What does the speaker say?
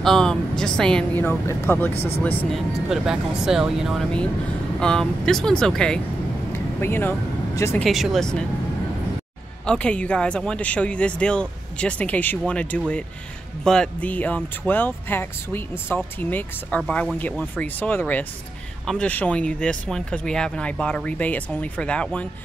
Just saying, you know, if Publix is listening, to put it back on sale, you know what I mean? This one's okay, but you know, just in case you're listening. Okay, you guys, I wanted to show you this deal just in case you want to do it. But the 12-pack sweet and salty mix are buy one, get one free. So are the rest. I'm just showing you this one because we have an Ibotta rebate. It's only for that one.